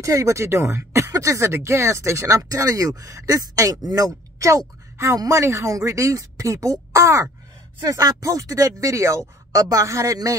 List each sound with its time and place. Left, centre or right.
0.0 s speech: right
3.7 s speech: right
4.4 s a woman's voice: right
7.8 s speech: right
8.3 s speech: right
9.5 s speech: right